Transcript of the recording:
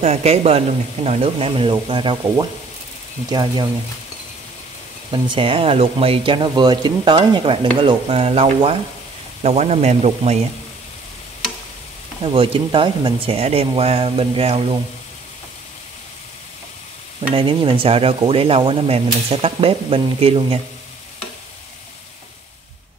Kế bên luôn nè, cái nồi nước nãy mình luộc rau củ á, mình cho vô nha. Mình sẽ luộc mì cho nó vừa chín tới nha các bạn, đừng có luộc lâu quá, lâu quá nó mềm ruột mì á. Nó vừa chín tới thì mình sẽ đem qua bên rau luôn. Bên đây nếu như mình sợ rau củ để lâu quá nó mềm thì mình sẽ tắt bếp bên kia luôn nha.